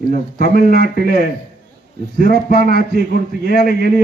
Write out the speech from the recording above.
இந்த தமிழ்நாட்டிலே சிறப்பான ஆட்சியை கொடுத்து ஏழை எளிய.